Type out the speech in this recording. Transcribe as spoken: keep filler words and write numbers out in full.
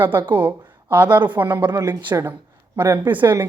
ఖాతాకు ఆధారు ఫోన్ నెంబర్ను లింక్ చేయడం. మరి ఎన్పిసిఐ లింక్.